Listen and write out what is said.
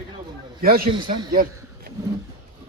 Gel şimdi sen gel.